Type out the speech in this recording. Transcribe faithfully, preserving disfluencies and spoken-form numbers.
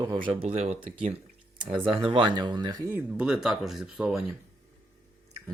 Вже були от такі загнивання у них і були також зіпсовані.